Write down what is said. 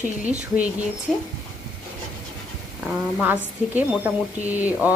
ইলিশ হয়ে গিয়েছে। মাছ থেকে মোটামুটি।